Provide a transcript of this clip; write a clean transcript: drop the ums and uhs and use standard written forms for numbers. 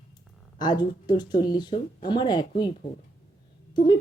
আজ উত্তর চল্লিশেও আমার একই ভোর। তুমি।